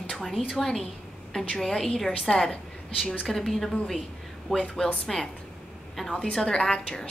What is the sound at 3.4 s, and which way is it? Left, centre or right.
A woman's voice, centre.